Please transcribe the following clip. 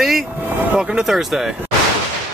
Welcome to Thursday.